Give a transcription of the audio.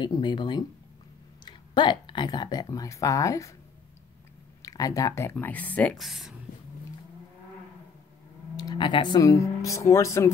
Maybelline. But I got back my 5. I got back my 6. I got some, scored some.